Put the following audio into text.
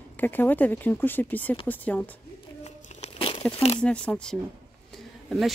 Cacahuètes avec une couche épicée croustillante. 99 centimes.